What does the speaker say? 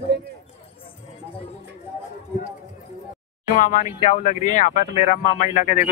मामा ने क्या लग रही है यहाँ पर, तो मेरा मामा ही लगे देखो।